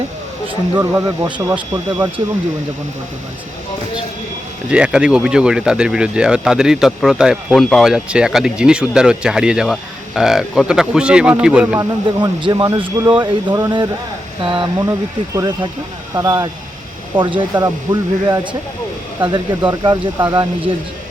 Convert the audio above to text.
সুন্দরভাবে বসবাস করতে পারছি এবং জীবনযাপন করতে পারছি। আচ্ছা, যে একাধিক অভিযোগ ওঠে তাদের বিরুদ্ধে, আবার তাদেরই তৎপরতায় ফোন পাওয়া যাচ্ছে, একাধিক জিনিস উদ্ধার হচ্ছে হারিয়ে যাওয়া, কতটা খুশি এবং কি বলবেন? দেখুন, যে মানুষগুলো এই ধরনের মনোবৃত্তি করে থাকে তারা এক পর্যায়ে তারা ভুল ভেবে আছে। তাদেরকে দরকার যে তারা নিজের